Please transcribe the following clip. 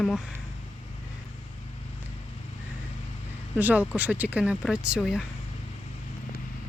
Жалко, що тільки не працює.